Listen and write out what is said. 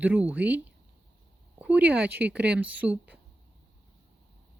Другий курячий крем-суп.